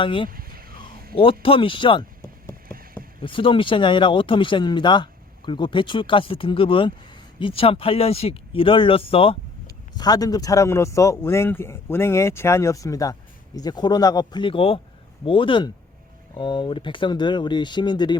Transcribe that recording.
오토 미션, 수동 미션이 아니라 오토 미션입니다. 그리고 배출가스 등급은 2008년식 1월로서 4등급 차량으로서 운행에 제한이 없습니다. 이제 코로나가 풀리고 모든 우리 백성들, 우리 시민들이.